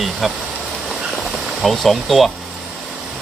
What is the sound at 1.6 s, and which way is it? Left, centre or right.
Speech, centre.